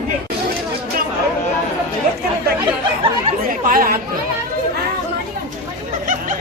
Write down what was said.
पाय आत.